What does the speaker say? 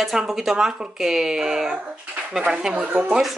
A echar un poquito más porque me parece muy poco eso.